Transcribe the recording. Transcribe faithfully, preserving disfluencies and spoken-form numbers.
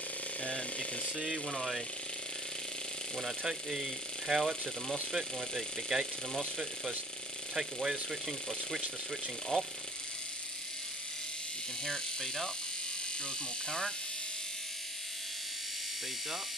And you can see when I when I take the power to the MOSFET, or the, the gate to the MOSFET, if I take away the switching, if I switch the switching off, you can hear it speed up, draws more current, speeds up.